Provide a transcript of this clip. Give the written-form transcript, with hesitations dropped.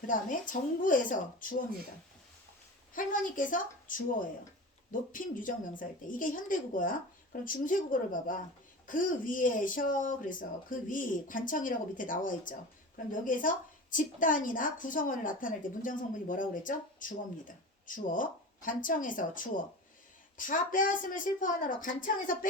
그 다음에 정부에서 주어입니다. 할머니께서 주어예요. 높임 유정명사일 때. 이게 현대국어야. 그럼 중세국어를 봐봐. 그 위에서, 그래서 그 위 관청이라고 밑에 나와 있죠. 그럼 여기에서 집단이나 구성원을 나타낼 때 문장 성분이 뭐라고 그랬죠? 주어입니다. 주어. 관청에서 주어. 다 빼앗음을 슬퍼하노라. 관청에서.